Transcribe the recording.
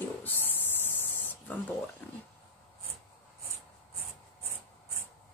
Deus. Vambora.